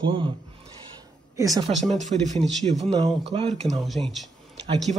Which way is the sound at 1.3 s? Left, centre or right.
Centre.